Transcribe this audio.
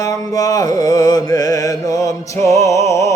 사랑과 은혜 넘쳐.